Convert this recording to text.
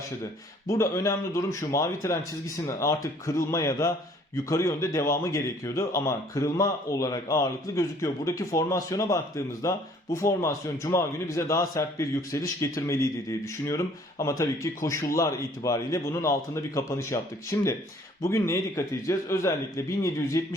Başladı. Burada önemli durum şu: mavi trend çizgisinin artık kırılma ya da yukarı yönde devamı gerekiyordu ama kırılma olarak ağırlıklı gözüküyor. Buradaki formasyona baktığımızda bu formasyon cuma günü bize daha sert bir yükseliş getirmeliydi diye düşünüyorum. Ama tabii ki koşullar itibariyle bunun altında bir kapanış yaptık. Şimdi bugün neye dikkat edeceğiz? Özellikle 1770